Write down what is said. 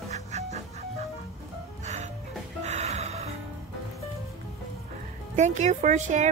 Thank you for sharing.